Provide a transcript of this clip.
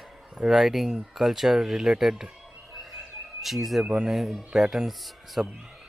Riding culture related चीज़ें बने, patterns सब।